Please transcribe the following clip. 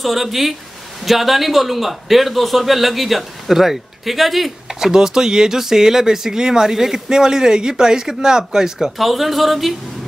सौरभ जी ज्यादा नहीं बोलूंगा, 150-200 रुपया लग ही जाता है। राइट, ठीक है जी। सो दोस्तों ये जो सेल है बेसिकली हमारी, वे कितने वाली रहेगी, प्राइस कितना है आपका इसका? 1000 सौरभ जी।